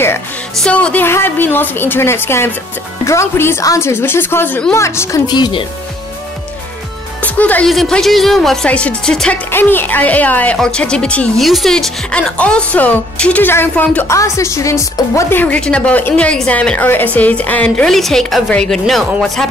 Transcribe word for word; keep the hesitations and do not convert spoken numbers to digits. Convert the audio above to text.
So there have been lots of internet scams, wrong produced answers, which has caused much confusion. Schools are using plagiarism websites to detect any A I or ChatGPT usage, and also teachers are informed to ask their students what they have written about in their exam and or essays and really take a very good note on what's happening.